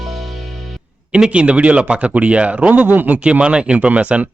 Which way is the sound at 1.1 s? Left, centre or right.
Right.